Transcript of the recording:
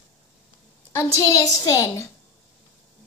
Until it's thin.